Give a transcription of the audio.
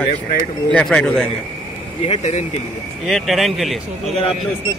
Left right वो left right हो जाएंगे। ये है टेरेन के लिए। ये टेरेन के लिए। अगर आपने उसमें।